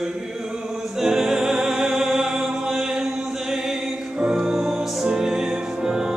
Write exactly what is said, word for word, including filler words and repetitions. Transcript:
You there when they crucified?